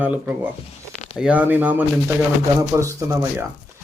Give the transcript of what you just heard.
ప్రభా. అయ్యా, నీ నామాన్ని ఎంతగానో ఘనపరుస్తున్నామయ్యా.